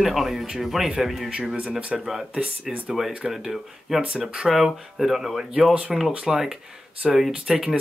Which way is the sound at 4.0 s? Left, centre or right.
Right.